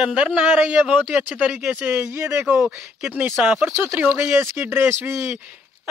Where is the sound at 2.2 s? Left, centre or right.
Right.